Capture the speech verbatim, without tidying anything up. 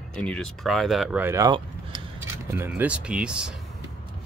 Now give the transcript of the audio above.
And you just pry that right out. And then this piece